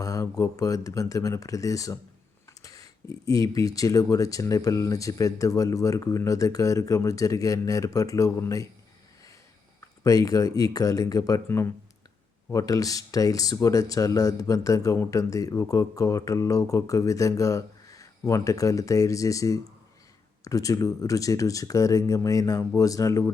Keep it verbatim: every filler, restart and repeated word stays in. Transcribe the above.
మహా గొప్ప అద్భుతమైన ప్రదేశం. ఈ బీచ్లో కూడా చిన్నపిల్లల నుంచి పెద్దవాళ్ళ వరకు వినోద కార్యక్రమాలు జరిగే అన్ని ఏర్పాట్లు ఉన్నాయి. పైగా ఈ కళింగపట్నం హోటల్ స్టైల్స్ కూడా చాలా అద్భుతంగా ఉంటుంది. ఒక్కొక్క హోటల్లో ఒక్కొక్క విధంగా వంటకాలు తయారు చేసి రుచులు రుచి రుచికరమైన భోజనాలు.